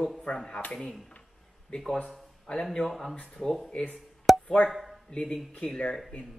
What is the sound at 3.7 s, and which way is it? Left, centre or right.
Speech, left.